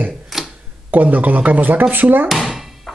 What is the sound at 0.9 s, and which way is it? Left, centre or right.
Speech, right.